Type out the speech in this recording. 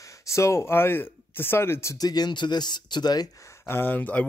So I decided to dig into this today, and I